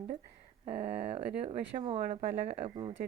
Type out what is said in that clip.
ഒരു വിഷമമാണ് പല.